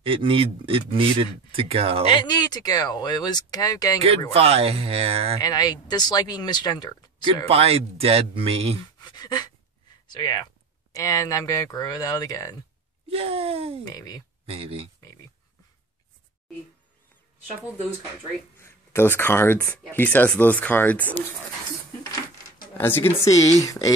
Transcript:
It needed to go. It needed to go. It was kind of getting everywhere. Goodbye, hair. And I dislike being misgendered. So. Goodbye, dead me. So yeah. And I'm gonna grow it out again. Yay! Maybe. Maybe. Maybe. Shuffle those cards, right? Those cards. Yep. He says those cards. Those cards. As you can see,